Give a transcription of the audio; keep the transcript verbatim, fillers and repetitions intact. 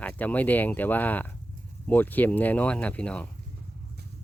อาจจะไม่แดงแต่ว่า โบดเข้มแน่นอนนะพี่น้อง